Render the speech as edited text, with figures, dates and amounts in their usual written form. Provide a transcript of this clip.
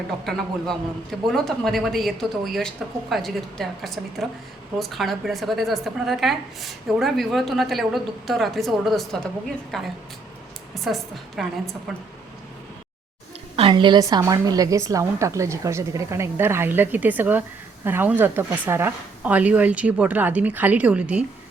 डॉक्टरांना बोलवा म्हणून. ते बोलवतात, मध्ये मध्ये येतो तो. यश तर खूप काळजी घेतो त्या आकाशचा मित्र. रोज खाणं पिणं सगळं त्याचं असतं. पण आता काय, एवढा विव्हळतो ना, त्याला एवढं दुखतं, रात्रीचं ओरडत असतो. आता बघूया काय असं असतं प्राण्यांचं पण. आणलेलं सामान मी लगेच लावून टाकलं जिकडच्या तिकडे, कारण एकदा राहिलं की ते सगळं राहून जातं पसारा. ऑलिव्ह ऑइलची बॉटल आधी मी खाली ठेवली होती.